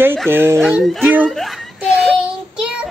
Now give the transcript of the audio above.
Thank you. Thank you.